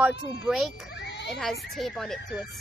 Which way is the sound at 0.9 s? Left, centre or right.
Left.